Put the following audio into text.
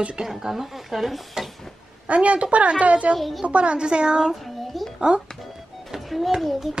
줄게, 잠깐만. 기다려. 아니야, 똑바로 앉아야죠. 똑바로 앉으세요. 장혜리? 어? 장혜리 얘기.